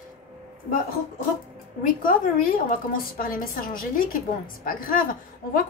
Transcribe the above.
Bah, recovery, on va commencer par les messages angéliques. Bon, c'est pas grave. On voit